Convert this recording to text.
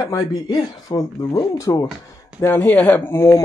That might be it for the room tour. Down here I have more of